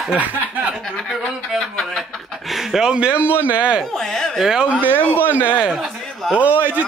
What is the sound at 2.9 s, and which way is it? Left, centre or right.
Speech, right.